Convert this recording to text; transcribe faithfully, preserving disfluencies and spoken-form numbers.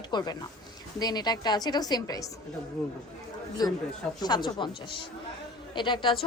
করবেন না। দেন এটা একটা আছে, এটাও সেম প্রাইস। এটা blue. Blue, সাতশো পঞ্চাশ। এটা একটা আছে।